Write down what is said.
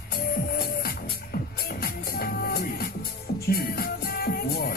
3, 2, 1.